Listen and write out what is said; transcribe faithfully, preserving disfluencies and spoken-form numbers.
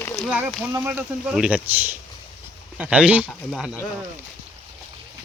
তুমি আগে ফোন নাম্বারটা সেন্ড করো। মুড়ি খাচ্ছি, খাবি? না না।